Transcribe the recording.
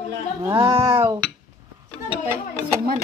Wow. Suman.